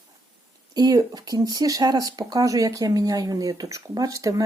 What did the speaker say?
І в кінці ще раз покажу, як я міняю ниточку. Бачите, в